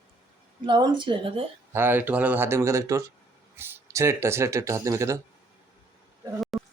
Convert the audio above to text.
লবণ দিচ্ছিল এটাতে। হ্যাঁ, একটু ভালো করে হাত দিয়ে মেখে দাও একটু ওর। ছেলেরটা একটু হাত দিয়ে মেখে দাও।